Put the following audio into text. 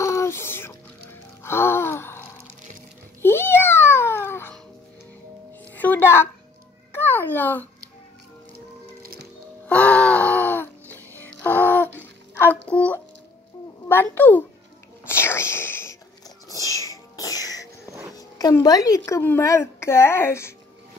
Iya. Sudah kalah. Aku bantu. Kembali ke markas.